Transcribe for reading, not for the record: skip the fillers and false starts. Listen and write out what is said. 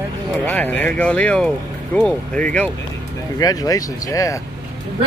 All right, there you go, Leo. Cool. There you go. Congratulations. Yeah.